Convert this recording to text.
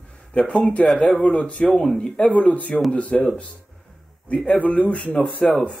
Der Punkt der Revolution, die Evolution des Selbst, the evolution of self.